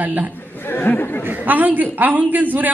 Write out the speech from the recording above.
አሁን ግን ዙሪያ።